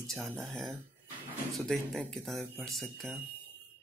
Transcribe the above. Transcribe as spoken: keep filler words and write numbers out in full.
जाना है। सो देखते हैं कितना देर पढ़ सकते हैं।